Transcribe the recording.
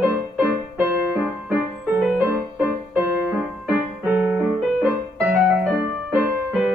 (no speech)